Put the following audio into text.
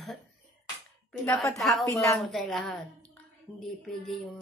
Dapat Pero ang tao happy lang. Mamamatay lahat. Hindi pwede yung